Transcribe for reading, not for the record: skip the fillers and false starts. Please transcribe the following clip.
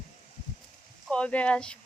কবে আসব।